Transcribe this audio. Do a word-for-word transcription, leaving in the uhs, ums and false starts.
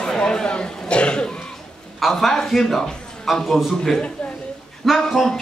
And fire came down and consumed them. Now compare.